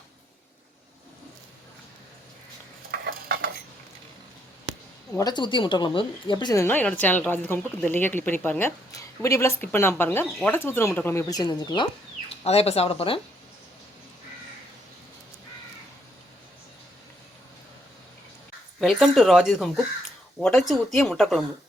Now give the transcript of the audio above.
உடச்சி ஊற்றிய முட்டை குழம்பு எப்படி செஞ்சதுன்னா என்னோட சேனல் ராஜித் ஹோம் குக் இந்த லிங்கை கிளிக் பண்ணி பாருங்கள். வீடியோவில் ஸ்கிப் பண்ணாமல் பாருங்கள். உடச்சி ஊற்றுன முட்டை குழம்பு எப்படி செஞ்சு செஞ்சுக்கலாம். அதான் இப்போ சாப்பிட போகிறேன். Welcome to Rajiv home cook. உடச்சி ஊற்றிய முட்டை குழம்பு.